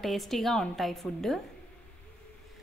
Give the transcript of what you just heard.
టేస్టీగా ఉంటాయి ఫుడ్.